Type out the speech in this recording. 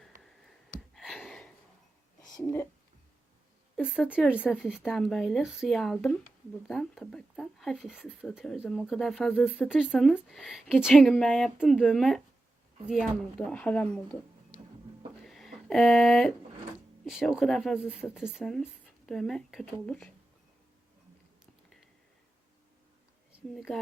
Şimdi ıslatıyoruz hafiften böyle. Suyu aldım buradan, tabaktan. Hafif ıslatıyoruz ama o kadar fazla ıslatırsanız, geçen gün ben yaptım, dövme ziyan oldu, haram oldu. İşte o kadar fazla ıslatırsanız dövme kötü olur. Şimdi.